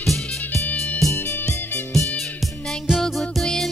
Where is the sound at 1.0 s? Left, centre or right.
Centre.